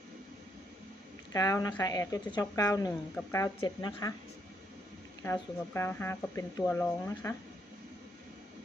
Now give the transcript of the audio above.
9นะคะ แอดก็จะชอบ 91 กับ 97 นะคะ 90 กับ 95 ก็เป็นตัวรองนะคะ